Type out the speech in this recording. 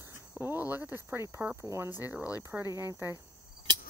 Ooh, look at these pretty purple ones. These are really pretty, ain't they?